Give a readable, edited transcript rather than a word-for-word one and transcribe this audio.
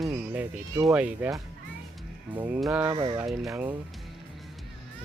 เลยแต่ช่วยนะ มุ่งหน้าไปไว้หนัง